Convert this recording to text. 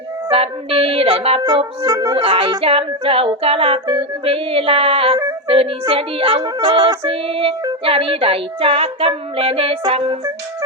วันนี้ได้มาพบสู่อ้ายยามเจ๊ากาละถึงเวลา เตอนี้เสียดีเอาโตเส อย่าดีได้จากกำแลแน่สัง